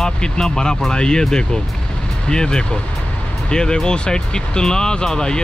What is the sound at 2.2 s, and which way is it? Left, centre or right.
Speech, centre.